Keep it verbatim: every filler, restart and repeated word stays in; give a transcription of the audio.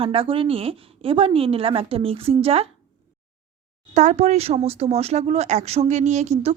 ঠান্ডা করে নিয়ে এবার নিয়ে নিলাম একটা মিক্সিং জার। তারপরে সমস্ত মশলাগুলো একসঙ্গে নিয়ে কিন্তু।